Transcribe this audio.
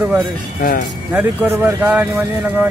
நரிக்குறவர் colony வந்து நாங்கள்.